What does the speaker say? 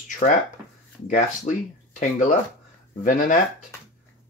Trap, Ghastly, Tangela, Venonat,